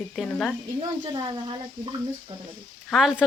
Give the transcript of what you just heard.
ಇತ್ತೇನಲ್ಲ. ಇನ್ನೂ ಒಂಚೂರು ಹಾಲು ಹಾಲು ಹಾಕಿದ್ರೆ ಇನ್ನೂ ಸಖತ್ತಾಗೋದು. ಹಾಲು.